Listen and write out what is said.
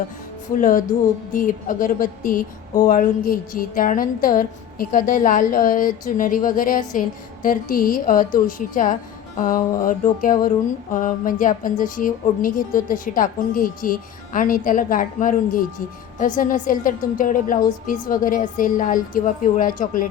फुलं, धूप, दीप, अगरबत्ती ओवाळून घ्यायची. त्यानंतर एखादं लाल चुनरी वगैरे असेल तर ती तुळशीच्या डोक्यावरून म्हणजे आपण जशी ओढणी घेतो तशी टाकून घ्यायची आणि त्याला गाठ मारून घ्यायची. तसं नसेल तर तुमच्याकडे ब्लाऊज पीस वगैरे असेल लाल किंवा पिवळा चॉकलेट.